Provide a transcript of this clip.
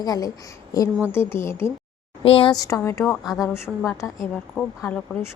গেলে এর মধ্যে দিয়ে দিন পেঁয়াজ, টমেটো, আদা রসুন বাটা। এবার খুব ভালো করে।